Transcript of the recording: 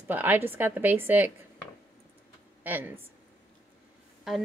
But I just got the basic ends.